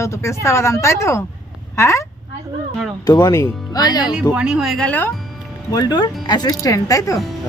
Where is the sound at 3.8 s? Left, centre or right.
Left.